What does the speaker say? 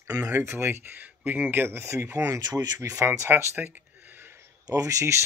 And hopefully we can get the 3 points, which would be fantastic. Obviously,